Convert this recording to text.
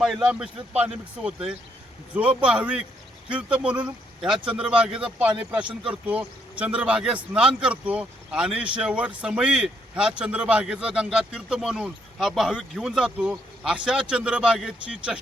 महिला मिश्रित पाणी मिक्स होते. जो भाविक तीर्थ म्हणून ह्या चंद्रभागेचं पाणी प्राशन करतो, चंद्रभागे स्नान करतो आणि शेवट समयी ह्या चंद्रभागेचं गंगा तीर्थ म्हणून हा भाविक घेऊन जातो. अशा चंद्रभागेची.